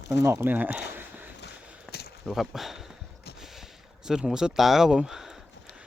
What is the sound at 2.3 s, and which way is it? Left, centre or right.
Speech, centre.